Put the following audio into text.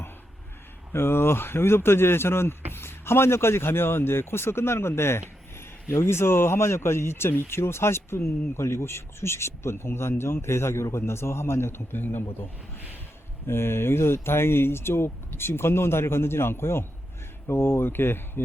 여기서부터 이제 저는 함안역까지 가면 이제 코스가 끝나는 건데, 여기서 함안역까지 2.2km 40분 걸리고 수식 10분, 동산정 대사교를 건너서 함안역 동편 횡단보도. 여기서 다행히 이쪽 지금 건너온 다리를 건너지는 않고요. 이렇게.